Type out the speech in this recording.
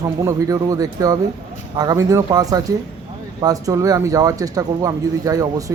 সম্পূর্ণ ভিডিওটুকু দেখতে হবে। আগামী দিনও পাস আছে, পাস চলবে, আমি যাওয়ার চেষ্টা করব। আমি যদি যাই অবশ্যই।